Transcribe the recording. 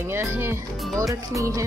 हैं वो रखनी है।